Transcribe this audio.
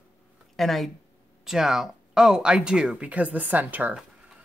And I don't. Oh, I do, because the center.